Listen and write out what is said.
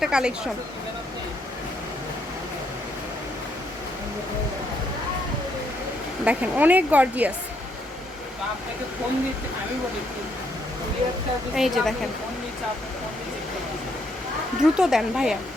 Collection দেখেন, অনেক gorgeous. এই যে দেখেন, দ্রুত দেন ভাইয়া।